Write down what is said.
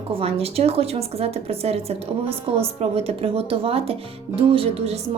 Що я хочу вам сказати про цей рецепт? Обов'язково спробуйте приготувати. Дуже-дуже смачно.